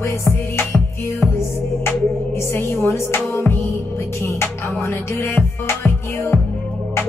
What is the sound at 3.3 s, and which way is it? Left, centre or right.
Music, left.